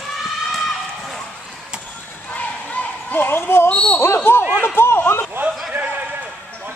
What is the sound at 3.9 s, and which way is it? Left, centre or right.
Speech, left.